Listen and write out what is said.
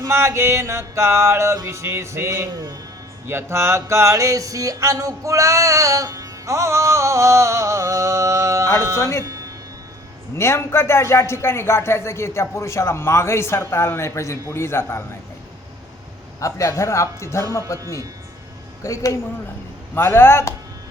मागेन काळ विशेषे, यथा काळेसी अनुकूळ. अडचणीत नेमकं त्या ज्या ठिकाणी गाठायचं की त्या पुरुषाला मागही सरता आलं नाही पाहिजे, पुढेही जाता आलं नाही पाहिजे. आपली धर्मपत्नी काही काही म्हणू लागली, मालक.